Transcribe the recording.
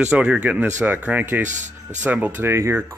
Just out here getting this crankcase assembled today here.